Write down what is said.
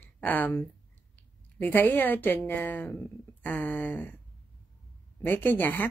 Liên thấy trên mấy cái nhà hát.